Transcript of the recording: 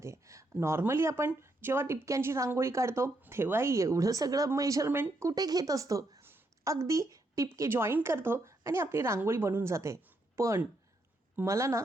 Normally आपण जेव्हा टिपक्यांची रांगोळी काढतो तेव्हाही एवढं सगळं मेजरमेंट कुठे घेत असतो? अगदी टिपके जॉईन करतो आणि आपली रांगोळी बनून जाते. पण मला ना.